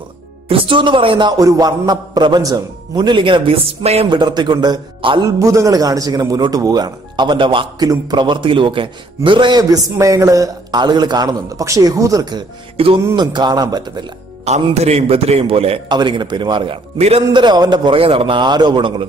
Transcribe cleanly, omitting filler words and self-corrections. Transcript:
ക്രിസ്തു എന്ന് പറയുന്ന ഒരു വർണ്ണപ്രപഞ്ചം മുന്നിൽ ഇങ്ങനെ വിസ്മയം വിടർത്തിക്കൊണ്ട് അത്ഭുതങ്ങൾ കാണിച്ചിങ്ങനെ മുന്നോട്ട് പോവുകയാണ്. അവന്റെ വാക്കിലും പ്രവൃത്തിയിലും ഒക്കെ നിറയെ വിസ്മയങ്ങള് ആളുകൾ കാണുന്നുണ്ട്. പക്ഷെ യഹൂദർക്ക് ഇതൊന്നും കാണാൻ പറ്റുന്നില്ല. അന്ധരെയും ബധിരയും പോലെ അവരിങ്ങനെ പെരുമാറുകയാണ്. നിരന്തരം അവന്റെ പുറകെ നടന്ന ആരോപണങ്ങളും.